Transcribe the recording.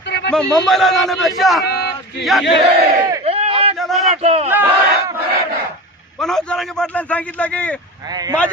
मग मुंबईला जाण्यापेक्षा या ठिकाणी आपल्याला मनोज जरांगे पाटलांनी सांगितलं की माझ्या.